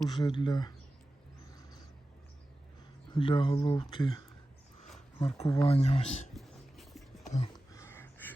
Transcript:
Уже для головки маркування ось. Так.